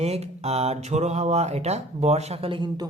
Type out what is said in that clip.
মেঘ আর ঝোড়ো হাওয়া এটা বর্ষাকালে কিন্তু।